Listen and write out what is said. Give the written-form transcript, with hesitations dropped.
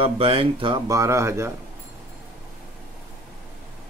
Bank था 12,000।